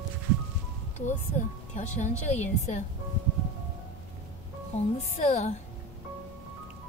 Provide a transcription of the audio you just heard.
多色调成这个颜色，红色。